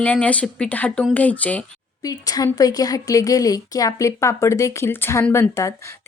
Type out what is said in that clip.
आणि असे पीठ हटवून घ्यायचे. पीठ छानपैकी हटले गेले की आपले पापड देखील छान बनतात.